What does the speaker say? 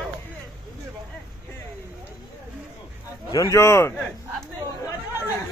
John John.